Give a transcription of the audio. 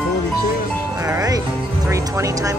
40 cents. All right, 320 times.